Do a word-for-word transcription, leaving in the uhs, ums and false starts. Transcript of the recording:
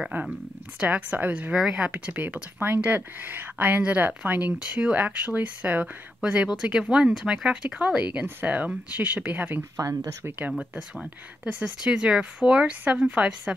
Um, stack, so I was very happy to be able to find it. I ended up finding two actually, so was able to give one to my crafty colleague, and so she should be having fun this weekend with this one. This is two zero four seven five seven.